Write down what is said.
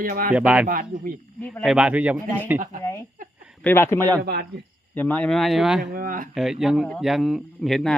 พยาบาล พยาบาลอยู่พี่ พยาบาลคือยัง พยาบาลขึ้นมายัง พยาบาล ยังมายังไม่มายังไม่มา ยังไม่มา เออยังไม่เห็นหน้า